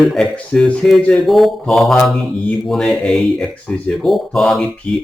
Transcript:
X 세제곱 더하기 2분의 ax제곱 더하기.